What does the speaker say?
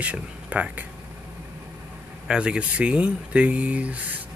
Pack. As you can see, these